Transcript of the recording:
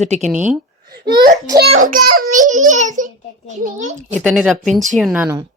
ఎదుటికిని ఇతని రప్పించి ఉన్నాను.